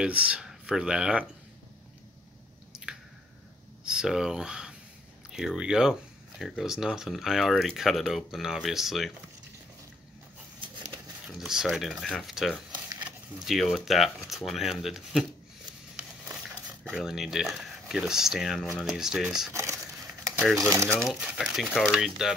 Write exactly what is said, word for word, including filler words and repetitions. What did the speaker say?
Is for that. So here we go. Here goes nothing. I already cut it open, obviously, just so I didn't have to deal with that with one-handed. I really need to get a stand one of these days. There's a note. I think I'll read that.